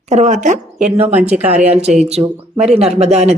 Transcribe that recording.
తర్వాత ఎన్నో మంచి కార్యాలు చేయొచ్చు. మరి నర్మదా నది.